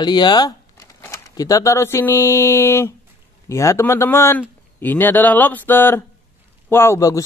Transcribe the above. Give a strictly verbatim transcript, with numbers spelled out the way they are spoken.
Ya. Kita taruh sini. Lihat teman-teman, ini adalah lobster. Wow, bagus.